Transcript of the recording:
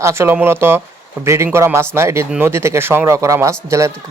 আসলে মূলত ব্রিডিং করা মাছ না, এটি নদী থেকে সংগ্রহ করা মাছ। জেলে।